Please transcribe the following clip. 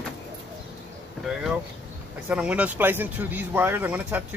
There you go. Like I said, I'm gonna splice into these wires. I'm gonna tap to